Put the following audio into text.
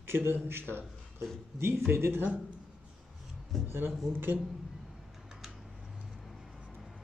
كده اشتغل. طيب دي فايدتها هنا ممكن.